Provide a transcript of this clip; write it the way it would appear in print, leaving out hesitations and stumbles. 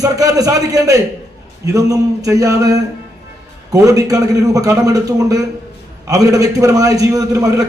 സർക്കാരിന് സാധിക്കേണ്ടേ? ഇതൊന്നും ചെയ്യാതെ കോടിക്കണക്കിന് രൂപ കടമെടുത്തുകൊണ്ട് അവരുടെ വ്യക്തിപരമായ ജീവിതത്തിലും അവരുടെ